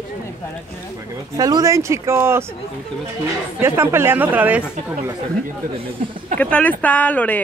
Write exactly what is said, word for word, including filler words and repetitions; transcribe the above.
Saluden, chicos. Ya están peleando otra vez. Así como la serpiente de Medusa. ¿Qué tal está, Lore?